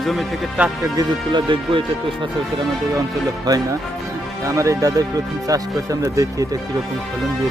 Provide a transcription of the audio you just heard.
জমি থেকে টাটকা গেজু তোলা দেখবো, এটা তো সচরাচর আমাদের অঞ্চলে হয় না। আমার এই দাদাই প্রথম চাষ করছে, আমরা দেখি এটা কীরকম ফলন দিয়ে।